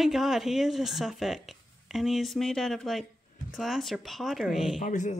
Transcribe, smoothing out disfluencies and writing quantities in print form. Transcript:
My God, he is a Suffolk. And he's made out of like glass or pottery. Probably says.